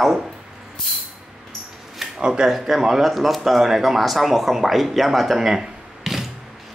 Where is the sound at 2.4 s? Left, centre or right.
Centre.